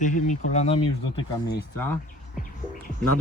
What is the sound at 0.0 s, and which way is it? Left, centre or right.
Speech, left.